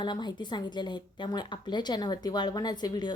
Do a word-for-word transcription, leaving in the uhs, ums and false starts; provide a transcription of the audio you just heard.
माहिती सांगितलेली आहे. त्यामुळे आपल्या चॅनलवरती वाळवणाचे व्हिडिओ.